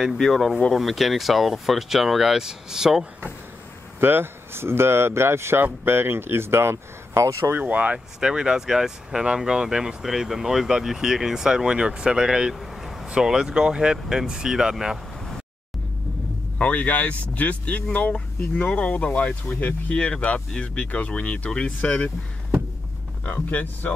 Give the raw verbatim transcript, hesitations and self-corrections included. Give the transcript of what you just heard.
Build on World Mechanics, our first channel, guys. So the the drive shaft bearing is done. I'll show you why. Stay with us, guys, and I'm gonna demonstrate the noise that you hear inside when you accelerate. So let's go ahead and see that now. Okay guys, just ignore ignore all the lights we have here. That is because we need to reset it. Okay, so.